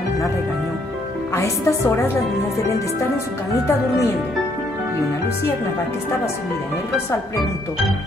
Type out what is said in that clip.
Luna regañó: A estas horas las niñas deben de estar en su camita durmiendo. Y una luciérnaga que estaba sumida en el rosal preguntó: